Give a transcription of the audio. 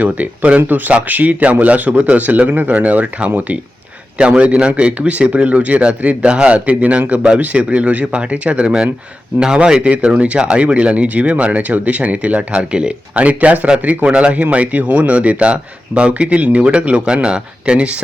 होते. परंतु साक्षी त्या मुलासोबतच लग्न करण्यावर ठाम होती. त्यामुळे दिनांक 21 एप्रिल रोजी रात्री 10 ते दिनांक 22 एप्रिल रोजी पहाटेच्या दरम्यान न्हावा येथे तरुणीच्या आई वडिलांनी जीवे मारण्याच्या उद्देशाने तिला ठार केले आणि त्याच रात्री कोणालाही माहिती होऊ न देता भावकीतील निवडक लोकांना त्यांनी.